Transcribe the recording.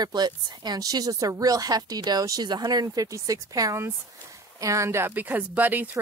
Triplets, and she's just a real hefty doe. She's 156 pounds, and because Buddy